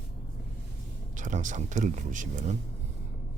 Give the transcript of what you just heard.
차량 상태를 누르시면은.